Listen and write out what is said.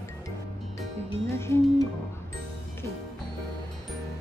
여기는 행거 케이크.